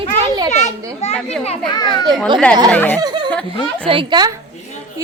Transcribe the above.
So ఇంకా.